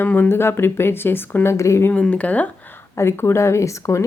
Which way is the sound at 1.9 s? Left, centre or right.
Centre.